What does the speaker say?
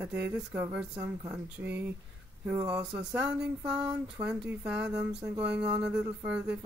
That they discovered some country, who also sounding found 20 fathoms, and going on a little further they